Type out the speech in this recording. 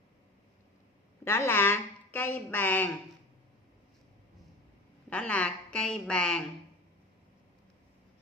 Đó là cây bàng. Đó là cây bàng.